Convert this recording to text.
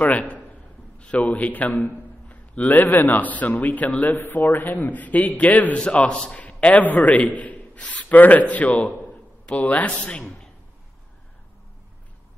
Spirit so he can live in us and we can live for him. He gives us every spiritual blessing.